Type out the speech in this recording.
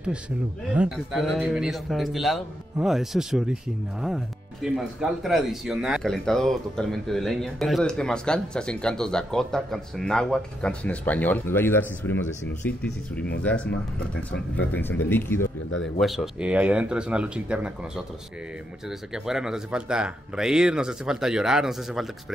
Ese lugar. Buenas tardes, bienvenido. De este lado. Ah, eso es original. Temazcal tradicional, calentado totalmente de leña. Dentro del temazcal se hacen cantos dakota, cantos en náhuatl, cantos en español. Nos va a ayudar si sufrimos de sinusitis, si sufrimos de asma, retención de líquido, frialdad de huesos. Allá adentro es una lucha interna con nosotros, que muchas veces aquí afuera nos hace falta reír, nos hace falta llorar, nos hace falta expresar.